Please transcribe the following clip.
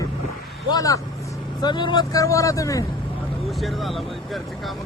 बोला समीर मतकर, बोला तुम्ही. आता उशीर झाला, म्हणजे घरचे काम.